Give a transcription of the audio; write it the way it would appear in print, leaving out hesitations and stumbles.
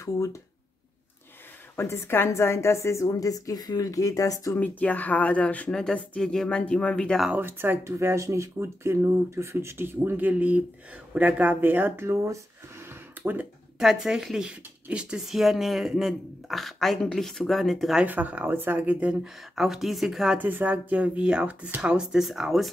Tut. Und es kann sein, dass es um das Gefühl geht, dass du mit dir haderst, ne? Dass dir jemand immer wieder aufzeigt, du wärst nicht gut genug, du fühlst dich ungeliebt oder gar wertlos. Und tatsächlich ist es hier eigentlich sogar eine dreifache Aussage, denn auch diese Karte sagt ja, wie auch das Haus des Außen.